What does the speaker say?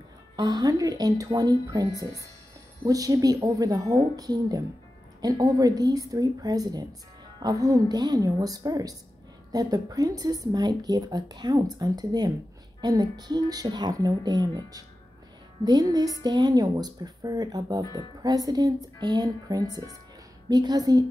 120 princes, which should be over the whole kingdom, and over these three presidents, of whom Daniel was first, that the princes might give accounts unto them, and the king should have no damage. Then this Daniel was preferred above the presidents and princes, because he